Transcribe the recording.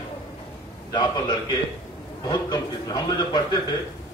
जहां पर लड़के बहुत कम फीस में, हम लोग जब पढ़ते थे।